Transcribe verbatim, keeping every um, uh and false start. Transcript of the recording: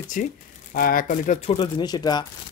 দিচ্ছি, কারণ এটা ছোট জিনিস, এটা।